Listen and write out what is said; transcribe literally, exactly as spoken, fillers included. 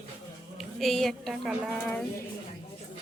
এই একটা কালার।